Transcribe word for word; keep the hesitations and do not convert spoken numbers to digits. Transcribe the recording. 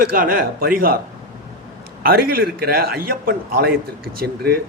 உங்களுக்கான பரிகாரம், அருகில் இருக்கிற ஐயப்பன் ஆலயத்திற்கு சென்று.